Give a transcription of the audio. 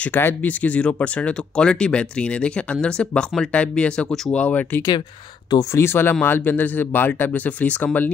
शिकायत भी इसकी 0% है, तो क्वालिटी बेहतरीन है। देखें अंदर से बखमल टाइप भी ऐसा कुछ हुआ हुआ है, ठीक है। तो फ्लीस वाला माल भी अंदर से बाल टाइप जैसे फ्लीस कंबल नहीं।